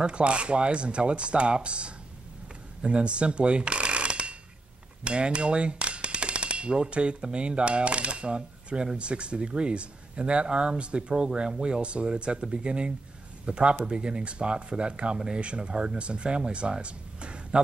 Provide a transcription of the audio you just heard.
Counterclockwise until it stops, and then simply manually rotate the main dial in the front 360 degrees. And that arms the program wheel so that it's at the beginning, the proper beginning spot for that combination of hardness and family size. Now